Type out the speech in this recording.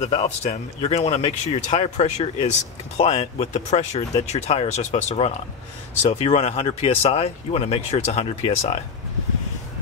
The valve stem, you're going to want to make sure your tire pressure is compliant with the pressure that your tires are supposed to run on. So if you run 100 PSI, you want to make sure it's 100 PSI.